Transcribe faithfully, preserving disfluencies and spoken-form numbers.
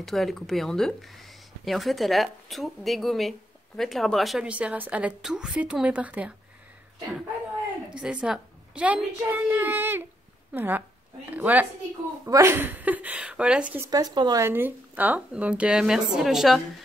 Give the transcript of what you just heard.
Étoile coupée en deux. Et en fait, elle a tout dégommé. En fait, l'arbre à chat lui sert à... Elle a tout fait tomber par terre. J'aime pas Noël. C'est ça. J'aime pas Noël. Voilà. Voilà. Voilà. Voilà ce qui se passe pendant la nuit. Hein? Donc, euh, merci le chat.